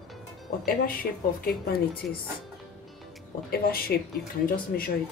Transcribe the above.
Whatever shape of cake pan it is, whatever shape, you can just measure it.